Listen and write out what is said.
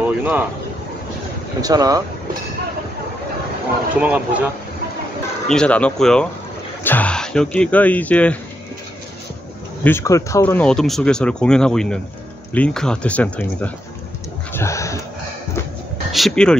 윤아, 괜찮아? 조만간 보자. 인사 나눴고요. 자, 여기가 이제 뮤지컬 타오르는 어둠 속에서를 공연하고 있는 링크 아트센터입니다. 자, 11월